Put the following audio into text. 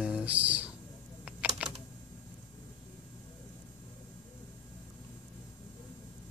This.